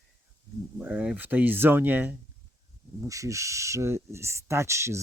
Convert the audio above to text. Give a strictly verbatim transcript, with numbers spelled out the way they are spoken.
W tej zonie musisz stać się.